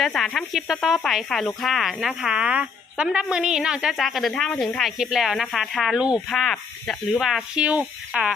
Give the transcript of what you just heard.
จ้าจ๋าทำคลิปต่อๆไปค่ะลูกค้านะคะสำหรับมื้อนี้น้องจ้าจ๋าก็เดินทางมาถึงถ่ายคลิปแล้วนะคะถ้ารูปภาพหรือว่าคิว